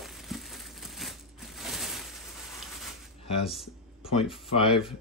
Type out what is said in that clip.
Has 0.5